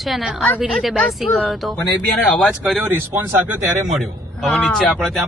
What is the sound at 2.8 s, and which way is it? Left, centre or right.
Speech, right.